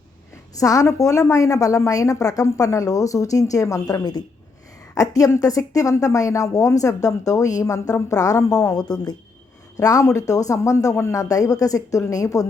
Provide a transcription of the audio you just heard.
సానుకూలమైన బలమైన ప్రకంపనలు సూచించే మంత్రం ఇది. అత్యంత శక్తివంతమైన ఓం శబ్దంతో ఈ మంత్రం ప్రారంభం అవుతుంది. రాముడితో సంబంధం ఉన్న దైవిక శక్తుల్ని పొంది.